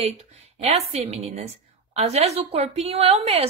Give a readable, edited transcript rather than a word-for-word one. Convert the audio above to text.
É assim, meninas. Às vezes o corpinho é o mesmo.